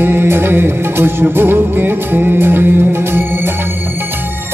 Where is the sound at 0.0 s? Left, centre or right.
Right.